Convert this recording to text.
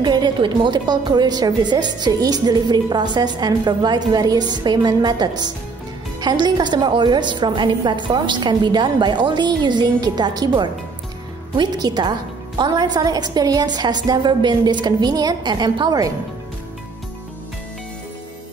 Integrated with multiple courier services to ease delivery process and provide various payment methods. Handling customer orders from any platforms can be done by only using Kitta Keyboard. With Kitta, online selling experience has never been this convenient and empowering.